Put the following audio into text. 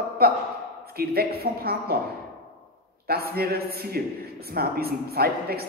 Es geht weg vom Partner. Das wäre das Ziel, dass man ab diesem Seitenwechsel